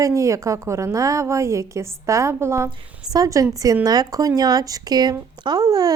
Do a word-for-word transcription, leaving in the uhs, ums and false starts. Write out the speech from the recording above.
Яка коренева, які стебла. Саджанці не конячки, але